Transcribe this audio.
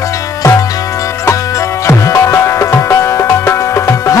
(no speech)